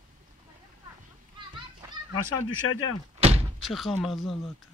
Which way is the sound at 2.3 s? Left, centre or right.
Left.